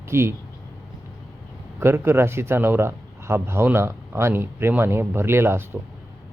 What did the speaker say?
की कर्क राशीचा नवरा हा भावना आणि प्रेमाने भरलेला असतो.